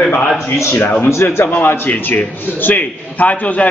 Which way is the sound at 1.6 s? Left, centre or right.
Left.